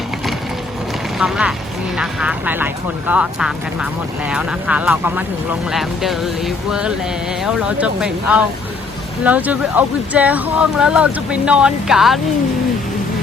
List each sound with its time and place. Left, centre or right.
1.2 s speech: centre